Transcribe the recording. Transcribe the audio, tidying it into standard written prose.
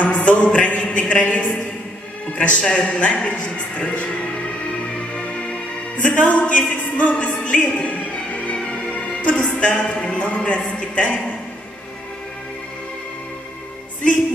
Камзол гранитный королевский украшают набережных строчки. Закоулки этих снов исследую, подустав немного от скитаний. С летней